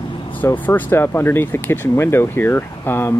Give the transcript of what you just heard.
So first up, underneath the kitchen window here,